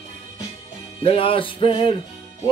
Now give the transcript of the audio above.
Then I spent.